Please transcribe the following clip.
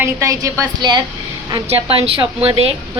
आणि ताई जे बसल्यात आमच्या पान शॉपमध्ये.